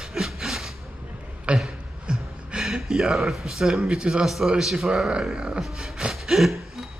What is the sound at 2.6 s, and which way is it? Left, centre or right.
Speech, centre.